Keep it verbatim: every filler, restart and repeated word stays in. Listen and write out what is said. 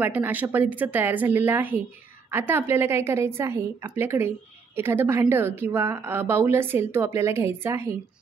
वाटण अशा पद्धतीचं तयार झालेलं आहे. आता आपल्याला काय करायचं आहे, आपल्याकडे एखादं भांडं किंवा बाऊल असेल तो आपल्याला घ्यायचा आहे.